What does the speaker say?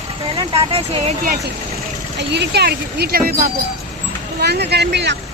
இப்போ எல்லாம் டாடா ஏசி ஏற்றியாச்சு. இருட்டாக இருக்குது, வீட்டில் போய் பார்ப்போம். வாங்க கிளம்பிடலாம்.